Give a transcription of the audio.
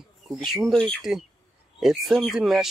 খুবই সুন্দর একটি SMG।